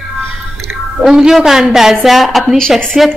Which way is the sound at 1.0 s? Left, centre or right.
Centre.